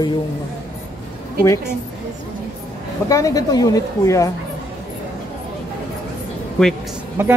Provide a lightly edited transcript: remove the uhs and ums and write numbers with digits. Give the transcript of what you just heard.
Yung Quiccs. Magkano yung ganitong unit, kuya? Quiccs. Magkano?